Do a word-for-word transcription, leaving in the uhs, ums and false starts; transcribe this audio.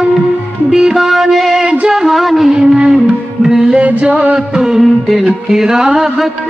दीवाने जवानी में मिले जो तुम दिल की राहत।